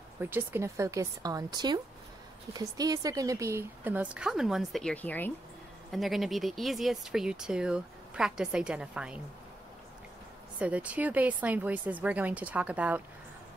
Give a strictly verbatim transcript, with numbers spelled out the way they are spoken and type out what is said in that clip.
We're just going to focus on two because these are going to be the most common ones that you're hearing, and they're going to be the easiest for you to practice identifying. So the two baseline voices we're going to talk about.